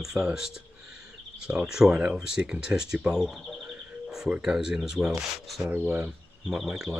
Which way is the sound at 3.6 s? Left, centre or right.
Centre.